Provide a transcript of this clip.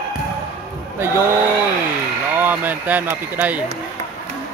អាយយល្អមែនតើមកពីក្តី។